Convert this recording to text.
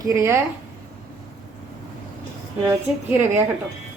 கீரையை இதை வச்சு கீரை வேகட்டும்.